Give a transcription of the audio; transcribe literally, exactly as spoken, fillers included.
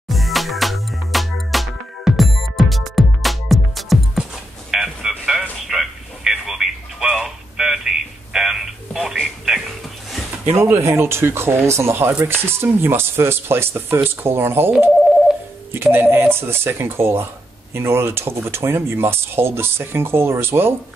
At the third stroke, it will be twelve, thirty and forty seconds. In order to handle two calls on the Hybrex system, you must first place the first caller on hold. You can then answer the second caller. In order to toggle between them, you must hold the second caller as well.